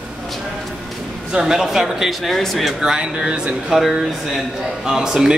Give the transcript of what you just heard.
This is our metal fabrication area, so we have grinders and cutters and some MIG.